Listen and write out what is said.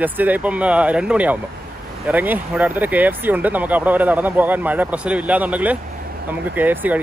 Just ഇപ്പം 2 മണിയാവുമ്പോൾ ഇറങ്ങി. ഇവിടെ അടുത്തൊരു KFC ഉണ്ട്. നമുക്ക് അവിടെ വരെ നടന്നു പോകാൻ മഴ പ്രശ്നം ഇല്ലാന്നുണ്ടെങ്കിൽ നമുക്ക് KFC.